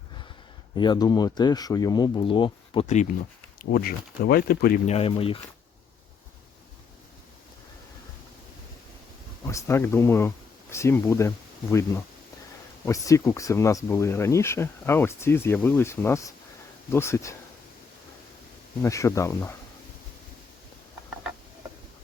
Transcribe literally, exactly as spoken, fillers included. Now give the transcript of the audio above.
Я думаю, те, що йому було потрібно. Отже, давайте порівняємо їх. Ось так, думаю, всім буде видно. Ось ці кукси в нас були раніше, а ось ці з'явились в нас досить нещодавно.